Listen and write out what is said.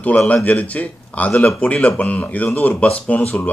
தூளெல்லாம் ஜலிச்சு அதில் பொடியில் பண்ணணும். இது வந்து ஒரு பஸ்பம்னு சொல்லுவாங்க.